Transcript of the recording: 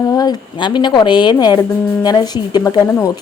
ഞാൻ പിന്നെ കുറേ നേരം ഇതിങ്ങനെ ഷീറ്റുമ്മൊക്കെ തന്നെ നോക്കി.